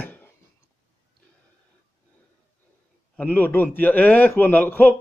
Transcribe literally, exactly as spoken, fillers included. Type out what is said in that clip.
An lut run tia e khuan al khop.